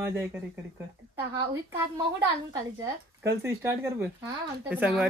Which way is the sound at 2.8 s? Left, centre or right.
Centre.